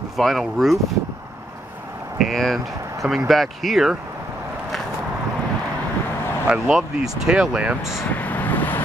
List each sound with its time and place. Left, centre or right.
0.2 s speech: centre
2.1 s speech: centre
6.4 s speech: centre
8.0 s vehicle: left